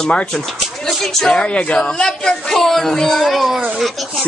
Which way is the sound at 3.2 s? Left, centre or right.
Centre.